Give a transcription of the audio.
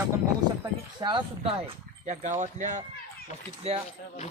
आपण बघू शकता की शाळा सुद्धा आहे या गावातल्या वस्तीतल्या.